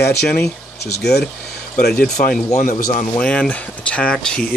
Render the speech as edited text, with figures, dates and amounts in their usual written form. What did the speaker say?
Catch any, which is good. But I did find one that was on land, attacked. He